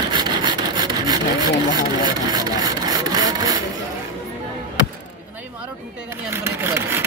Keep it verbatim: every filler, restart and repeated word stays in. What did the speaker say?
इतना ही मारो टूटेगा नहीं, अनब्रेकेबल।